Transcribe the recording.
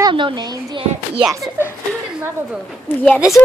Have no names yet. Yes. They're so cute and lovable. Yeah, this